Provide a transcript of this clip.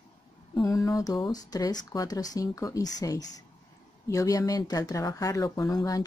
1, 2, 3, 4, 5 y 6. Y obviamente al trabajarlo con un gancho